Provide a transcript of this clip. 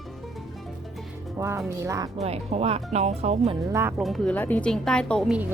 ว่ามีรากด้วย เพราะว่าน้องเขาเหมือนรากลงพื้นแล้วจริงๆ ใต้โต๊ะมีอีก